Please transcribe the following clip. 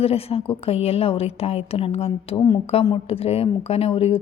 ಸಾಕು, ಕೈಯೆಲ್ಲ ಉರಿತಾ ಇತ್ತು ನನಗಂತೂ. ಮುಖ ಮುಟ್ಟಿದ್ರೆ ಮುಖನೇ ಉರಿಯುತ್ತೆ.